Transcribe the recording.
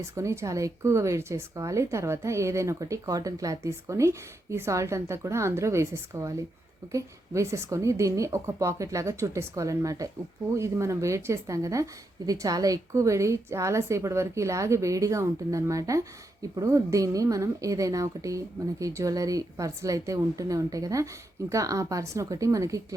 వేసుకొని చాలా ఎక్కువగా వేడి చేసుకోవాలి. తర్వాత ఏదైనా ఒకటి కాటన్ క్లాత్ తీసుకొని ఈ సాల్ట్ అంతా కూడా అందులో వేసేసుకోవాలి. ఓకే, వేసేసుకొని దీన్ని ఒక పాకెట్ లాగా చుట్టేసుకోవాలన్నమాట. ఉప్పు ఇది మనం వేడి చేస్తాం కదా, ఇది చాలా ఎక్కువ వేడి, చాలాసేపటి వరకు ఇలాగే వేడిగా ఉంటుందన్నమాట. ఇప్పుడు దీన్ని మనం ఏదైనా ఒకటి మనకి జ్యువెలరీ పర్సులు అయితే ఉంటూనే ఉంటాయి కదా, ఇంకా ఆ పర్సును ఒకటి మనకి.